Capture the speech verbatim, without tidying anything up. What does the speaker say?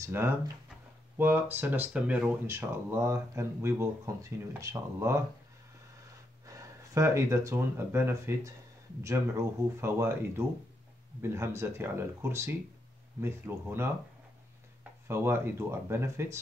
الإسلام. وسنستمر إن شاء الله and we will continue إن شاء الله. فائدة، a benefit، جمعه فوائد بالهمزة على الكرسي، مثل هنا فوائد are benefits.